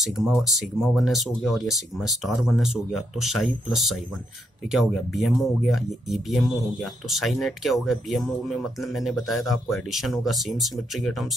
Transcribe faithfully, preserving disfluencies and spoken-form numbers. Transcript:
Sigma sigma one S हो गया और ये sigma star one S हो गया, तो साई plus Sai one तो क्या हो गया, B M O हो गया, ये E B M O हो गया। तो साई नेट क्या हो गया, B M O में मतलब मैंने बताया था आपको एडिशन होगा same symmetric atoms.